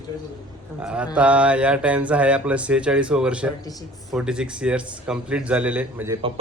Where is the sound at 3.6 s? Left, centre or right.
Centre.